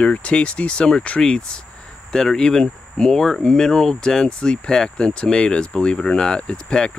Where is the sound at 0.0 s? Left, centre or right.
Centre.